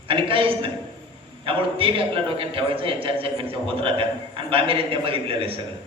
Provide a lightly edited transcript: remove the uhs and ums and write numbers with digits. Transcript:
आणि काहीच नाही. त्यामुळे ते बी आपल्या डोक्यात ठेवायचं. या चर्चा फिरच्या होत राहत्या आणि बामेरेन ते बघितलेलं आहे सगळं.